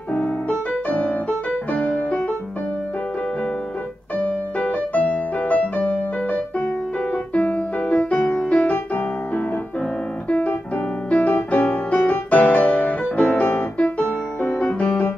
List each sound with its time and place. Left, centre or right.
0.1 s piano: left
1.7 s music: left
4.2 s music: left
8.2 s music: left
8.5 s music: left
11.1 s music: left
13.4 s piano: left